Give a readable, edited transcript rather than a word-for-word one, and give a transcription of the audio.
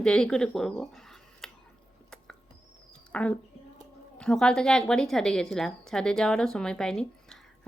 দেরি করে করব। আর সকাল থেকে একবারই ছাদে গেছিলাম, ছাদে যাওয়ারও সময় পাইনি।